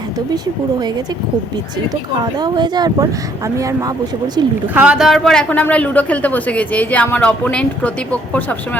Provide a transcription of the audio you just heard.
এত বেশি পুরো হয়ে গেছে, খুব বিচ্ছিরি। তো খাওয়া দাওয়া হয়ে যাওয়ার পর আমি আর মা বসে পড়েছি লুডো। খাওয়া দাওয়ার পর এখন আমরা লুডো খেলতে বসে গেছি। এই যে আমার অপোনেন্ট, প্রতিপক্ষ সবসময়।